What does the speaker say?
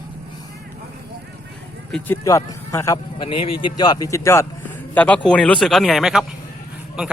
พิชิตยอดนะครับ วันนี้พิชิตยอดพิชิตยอดอาจารย์พระครูนี่รู้สึกว่าเหนื่อยไหมครับ